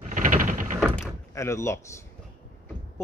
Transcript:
And it locks.